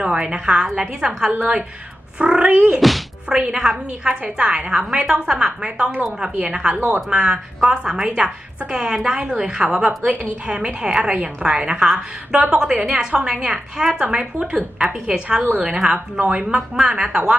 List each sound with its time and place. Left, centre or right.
0.0 s a woman's voice: centre
2.8 s speech: centre
3.3 s a woman's voice: centre
16.4 s a woman's voice: centre